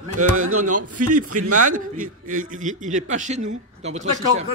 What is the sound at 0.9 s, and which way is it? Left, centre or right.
Speech, right.